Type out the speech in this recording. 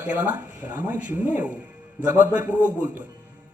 केला ना, रामायण शून्य आहे हो. जबाबदारपूर्वक बोलतोय.